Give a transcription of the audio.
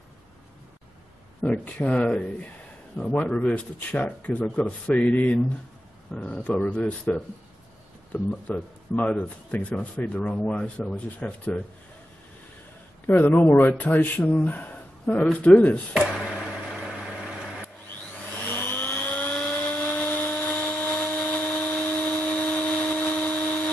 Okay, I won't reverse the chuck because I've got to feed in. If I reverse the motor, the thing's going to feed the wrong way, so we just have to go to the normal rotation. Oh, let's do this.